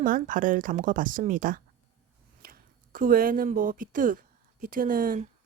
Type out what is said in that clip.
발을 담궈 봤습니다. 그 외에는 뭐 비트는